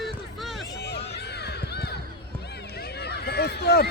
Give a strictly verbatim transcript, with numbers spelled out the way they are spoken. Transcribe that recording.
Остап!